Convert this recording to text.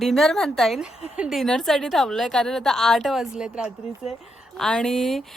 Dinner म्हणता येईल, डिनरसाठी थांबलोय, कारण आता 8 वाजलेत रात्रीचे आणि.